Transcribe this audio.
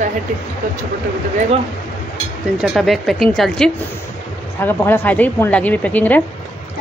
ସେଠି ଗଛପଟ ଗୋଟେ ବ୍ୟାଗ, ତିନି ଚାରିଟା ବ୍ୟାଗ୍ ପ୍ୟାକିଂ ଚାଲିଛି। ଶାଗ ପଖାଳ ଖାଇଦେଇକି ପୁଣି ଲାଗିବି ପ୍ୟାକିଂରେ।